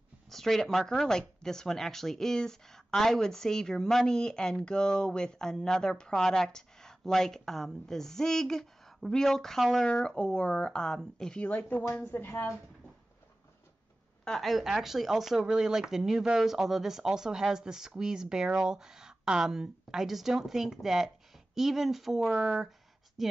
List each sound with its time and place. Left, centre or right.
0.3 s speech: centre
10.1 s speech: left
11.4 s speech: left
12.3 s speech: left
14.4 s speech: centre